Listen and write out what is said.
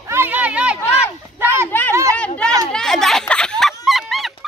Ay, ay, ay, dan, dan, dan, dan, dan.